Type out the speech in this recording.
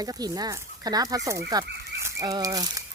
กฐินน่ะคณะพระสงฆ์กับ